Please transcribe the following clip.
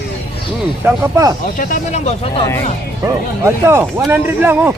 Saan ka pa? Oh, shout out na lang, boss. Shout out na. Oh, ito, 100 lang oh.